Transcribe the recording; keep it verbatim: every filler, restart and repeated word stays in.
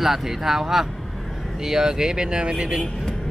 Là thể thao ha. Thì uh, ghế bên bên bên.